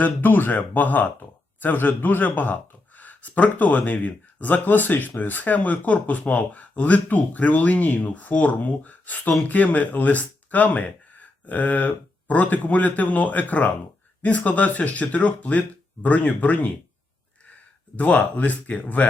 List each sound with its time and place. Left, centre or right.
0.0 s a man's voice: left
17.9 s a man's voice: left